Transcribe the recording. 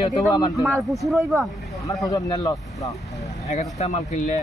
মাল প্রচুর হইব। আমার প্রচুর আপনার লস, পুরা 1000 টাকা মাল কিনলে।